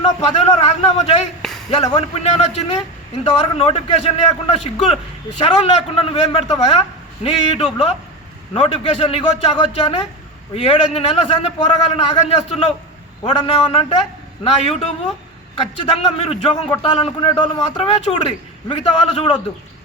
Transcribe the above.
పదవిలో రాజీనామా చేయి. ఇలా ఎవరి పుణ్యాన్ని వచ్చింది? ఇంతవరకు నోటిఫికేషన్ లేకుండా సిగ్గు శరం లేకుండా నువ్వేం పెడతావా నీ యూట్యూబ్లో? నోటిఫికేషన్ ఇగొచ్చి అగొచ్చా అని 7-8 నెలల సంది పోరగాళ్ళని ఆగం చేస్తున్నావు. ఓడన్నా ఏమన్నంటే నా యూట్యూబ్ ఖచ్చితంగా మీరు ఉద్యోగం కొట్టాలనుకునేటోళ్ళు మాత్రమే చూడరి, మిగతా వాళ్ళు చూడొద్దు.